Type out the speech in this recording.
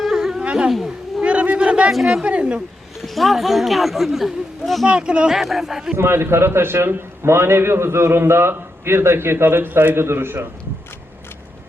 İsmail Karataş'ın manevi huzurunda bir dakikalık saygı duruşu.